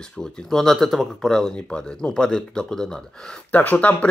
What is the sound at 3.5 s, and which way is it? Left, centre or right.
Speech, left.